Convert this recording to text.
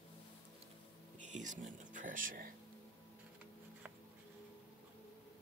Easement of pressure.